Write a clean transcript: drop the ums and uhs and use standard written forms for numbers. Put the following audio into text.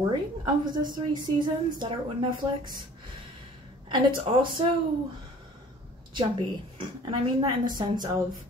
Boring of the three seasons that are on Netflix. And it's also jumpy. And I mean that in the sense of